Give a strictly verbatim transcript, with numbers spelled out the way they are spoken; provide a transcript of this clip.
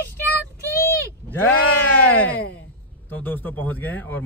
जय। तो दोस्तों पहुंच गए हैं और।